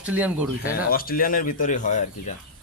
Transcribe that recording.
Australian গরু, তাই না? অস্ট্রেলিয়ানের ভিতরে হয় আর কি যা।